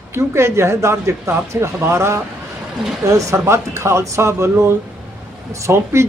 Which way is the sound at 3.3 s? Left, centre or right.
Right.